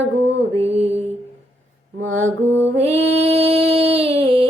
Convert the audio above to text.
ಮಗುವೇ ಮಗುವೇ.